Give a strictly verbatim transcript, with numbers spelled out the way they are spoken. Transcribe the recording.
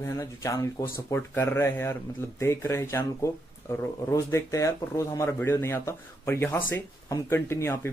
हैं ना जो चैनल को सपोर्ट कर रहे हैं यार, मतलब देख रहे हैं चैनल को, रो, रोज देखते हैं यार, पर रोज हमारा वीडियो नहीं आता, पर यहाँ से हम कंटिन्यू यहाँ पे।